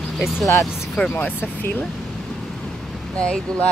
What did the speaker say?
Esse lado se formou essa fila, né? E do lado